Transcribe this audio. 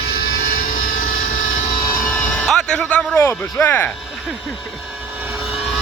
А ти що там робиш, е?